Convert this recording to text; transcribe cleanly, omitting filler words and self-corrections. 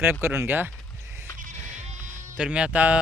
Subscribe करून घ्या. तर मी आता.